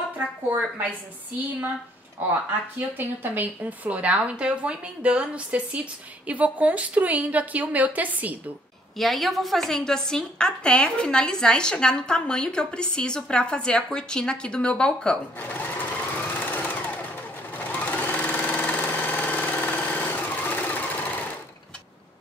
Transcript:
Outra cor mais em cima, ó, aqui eu tenho também um floral, então eu vou emendando os tecidos e vou construindo aqui o meu tecido. E aí eu vou fazendo assim até finalizar e chegar no tamanho que eu preciso pra fazer a cortina aqui do meu balcão.